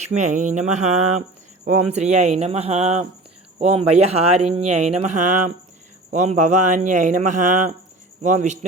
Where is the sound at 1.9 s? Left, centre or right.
Right.